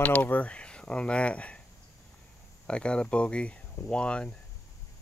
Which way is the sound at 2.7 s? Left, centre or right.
Centre.